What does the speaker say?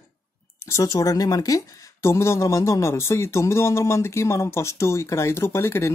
So చూడండి, మనకి 900 మంది ఉన్నారు. సో ఈ 900 మందికి మనం ఫస్ట్ ఇక్కడ 5 రూపాయలు, ఇక్కడ